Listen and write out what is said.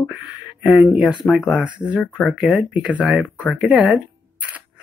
And yes, my glasses are crooked because I have a crooked head.